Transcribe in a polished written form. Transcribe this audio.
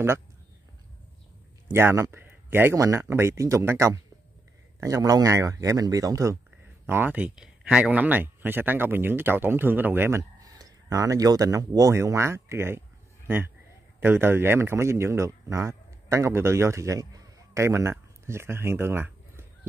Đất và nó rễ của mình á, nó bị tuyến trùng tấn công lâu ngày rồi, rễ mình bị tổn thương. Đó thì hai con nấm này nó sẽ tấn công vào những cái chỗ tổn thương của đầu rễ mình. Đó, nó vô tình nó vô hiệu hóa cái rễ nha. Từ từ rễ mình không lấy dinh dưỡng được. Đó, tấn công từ từ vô thì rễ cây mình á, nó sẽ có hiện tượng là.